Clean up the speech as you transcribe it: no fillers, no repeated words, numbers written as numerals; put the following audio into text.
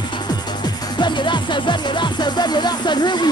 Ready and active, ready and active, ready and active, here we